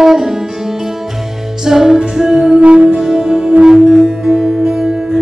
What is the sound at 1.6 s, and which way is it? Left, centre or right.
Music, centre.